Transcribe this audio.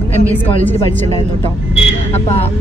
MES കോളേജിൽ പഠിച്ചിട്ടുണ്ടായിരുന്നു കേട്ടോ. അപ്പോൾ.